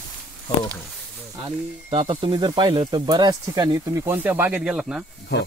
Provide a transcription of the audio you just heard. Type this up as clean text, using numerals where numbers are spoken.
हो हो. आणि तर आता तुम्ही जर पाहिलं तर बऱ्याच ठिकाणी तुम्ही कोणत्या बागेत गेलात ना, त्या